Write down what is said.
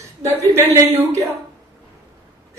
मैं फीमेल नहीं हूँ क्या?